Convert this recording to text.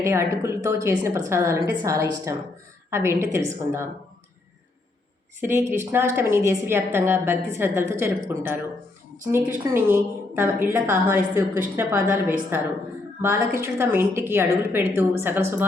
అటుకులతో చేసిన ప్రసాదాలంటే చాలా ఇష్టం. అవేంటో తెలుసుకుందాం. శ్రీ కృష్ణాష్టమిని దేశవ్యాప్తంగా భక్తి శ్రద్ధలతో జరుపుకుంటారు. చిన్ని కృష్ణుని తమ ఇళ్లకు ఆహ్వానిస్తూ కృష్ణ పాదాలు వేస్తారు. బాలకృష్ణుడు తమ ఇంటికి అడుగులు పెడుతూ సకల శుభ.